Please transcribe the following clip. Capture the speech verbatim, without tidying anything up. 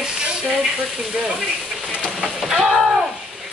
So freaking good. Ah!